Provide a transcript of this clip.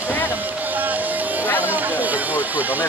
Dat is nooit goed. Dan is